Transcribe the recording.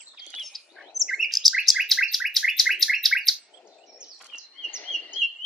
(no speech)